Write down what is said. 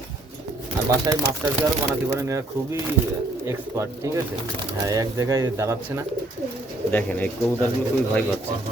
আর বাসায় মাস্টার পেয়ারও বানাতে পারেন, এরা খুবই এক্সপার্ট, ঠিক আছে। হ্যাঁ, এক জায়গায় দাঁড়াচ্ছে না। দেখেন এই কবুতরগুলো খুবই ভয় পাচ্ছে।